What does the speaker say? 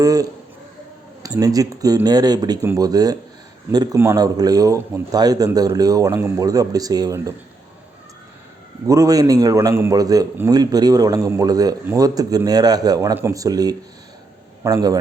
நெஞ்சுக்கு நேரே பிடிக்கும்போது நெருக்கமானவர்களையோ உன் தாய் தந்தவர்களையோ வணங்கும் பொழுது அப்படி செய்ய வேண்டும். குருவை நீங்கள் வணங்கும் பொழுது, முயல் பெரியவர் வணங்கும் பொழுது முகத்துக்கு நேராக வணக்கம் சொல்லி வணங்க வேண்டும்.